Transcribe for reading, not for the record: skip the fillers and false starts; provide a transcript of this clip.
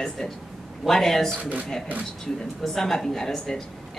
Arrested, what else could have happened to them? Because some are being arrested.